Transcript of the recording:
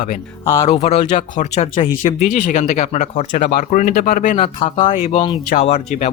পাবেন। আর ওভারঅল যা খরচার যা হিসেব দিয়েছি সেখান থেকে আপনারা খরচাটা বার করে নিতে পারবেন। আর থাকা এবং যাওয়ার যে